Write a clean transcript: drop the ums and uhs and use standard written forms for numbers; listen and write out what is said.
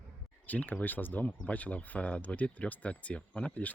Жінка вийшла з дому, побачила в дворі трьох старців. Вона підійшла.